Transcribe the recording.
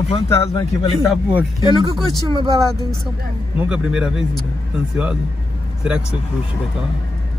Um fantasma aqui, falei, tá porra, que Eu nunca curti uma balada em São Paulo. Nunca, a primeira vez, Ida? Tá ansiosa? Será que o seu crush vai estar lá?